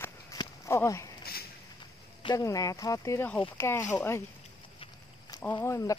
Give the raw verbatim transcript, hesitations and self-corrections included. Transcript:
អូយដឹងណាថតទៀតហូបផ្កាហូបអីអូយមិន។